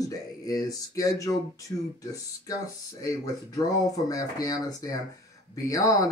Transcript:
Tuesday is scheduled to discuss a withdrawal from Afghanistan beyond